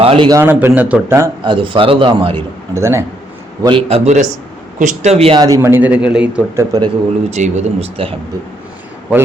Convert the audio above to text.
பாலிகான பெண்ணை தொட்டால் அது ஃபரதா மாறிடும், அப்படிதானே? வல் அபுரஸ், குஷ்டவியாதி மனிதர்களை தொட்ட பிறகு ஒழுவு செய்வது முஸ்தஹப்பு. வல்